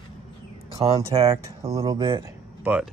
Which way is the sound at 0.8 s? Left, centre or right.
Centre.